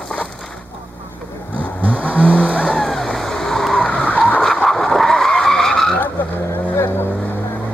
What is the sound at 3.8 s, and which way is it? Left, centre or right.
Vehicle, left.